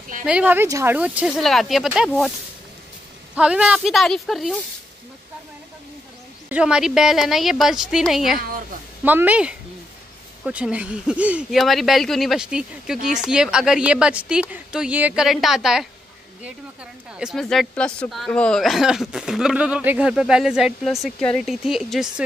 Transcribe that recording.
मेरी भाभी झाड़ू अच्छे से लगाती है, पता है, बहुत। भाभी मैं आपकी तारीफ कर रही हूँ। जो हमारी बेल है ना, ये बजती नहीं है। मम्मी कुछ नहीं, ये हमारी बेल क्यों नहीं बजती? क्योंकि अगर ये बजती तो ये करंट आता है गेट में, करंट आता है। इसमें Z plus वो मेरे घर पे पहले Z plus security थी, जिस।